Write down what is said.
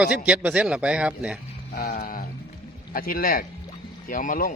97% ละไปครับเนี่ย อาทิตย์แรกที่เอามาลง